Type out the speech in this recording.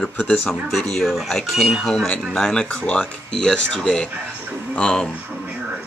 To put this on video, I came home at 9 o'clock yesterday.